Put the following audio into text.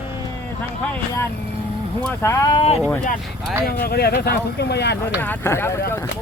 ทางไฟย่านหัวสาย โอ้ย ย่านยังก็เรียกถ้าทางสูงจังบ่ย่านเด้อ